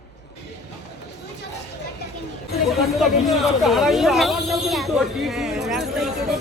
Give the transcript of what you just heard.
হ্যাঁ, রাস্তায়।